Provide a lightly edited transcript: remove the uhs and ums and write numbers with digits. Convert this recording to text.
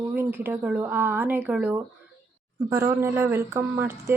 ಹೂವಿನ ಗಿಡಗಳು, ಆ ಆನೆಗಳು ಬರೋರ್ನೆಲ್ಲ welcome ಮಾಡ್ತಿದೆ.